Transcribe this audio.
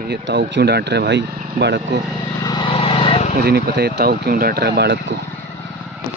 ये ताऊ क्यों डांट रहे भाई बालक को, मुझे नहीं पता ये ताऊ क्यों डांट रहा है बालक को।